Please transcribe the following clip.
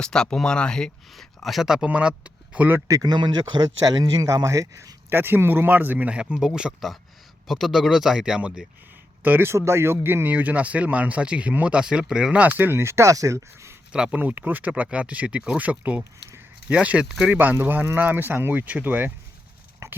तापमान आहे. अशा तापमानात फुलं टिकणं म्हणजे खरंच चॅलेंजिंग काम आहे. त्यात ही मुरमाड जमीन आहे, आपण बघू शकता, फक्त दगडच आहे त्यामध्ये. तरीसुद्धा योग्य नियोजन असेल, माणसाची हिंमत असेल, प्रेरणा असेल, निष्ठा असेल तर आपण उत्कृष्ट प्रकारची शेती करू शकतो. या शेतकरी बांधवांना आम्ही सांगू इच्छितो आहे. की.